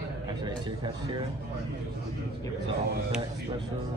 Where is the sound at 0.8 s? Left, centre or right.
Centre.